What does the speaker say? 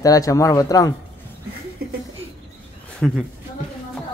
Está la chamarra, patrón.